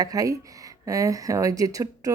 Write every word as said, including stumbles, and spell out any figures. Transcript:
দেখাই, ওই যে ছোট্ট।